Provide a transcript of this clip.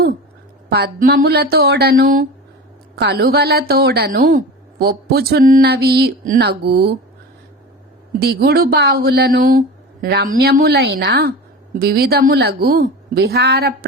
పద్మములతోడను కలువలతోడను ఒప్పుచున్నవి నగు దిగుడు బావులను రమ్యములైన వివిధములగు విహార.